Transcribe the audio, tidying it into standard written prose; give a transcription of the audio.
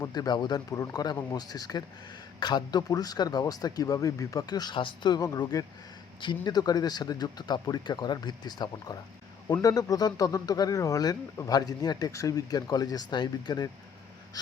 মধ্যে ব্যবধান পূরণ করা এবং মস্তিষ্কের খাদ্য পুরস্কার ব্যবস্থা কীভাবে বিপাকীয় স্বাস্থ্য এবং রোগের চিহ্নিতকারীদের সাথে যুক্ত তা পরীক্ষা করার ভিত্তি স্থাপন করা। অন্যান্য প্রধান তদন্তকারীরা হলেন ভার্জিনিয়া টেকসই বিজ্ঞান কলেজের স্নায়ুবিজ্ঞানের।